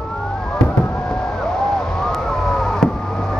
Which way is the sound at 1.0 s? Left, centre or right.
Centre.